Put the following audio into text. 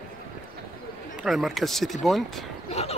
هاي مركز سيتي بوينت.